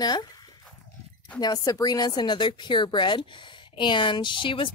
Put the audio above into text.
Now Sabrina's another purebred, and she was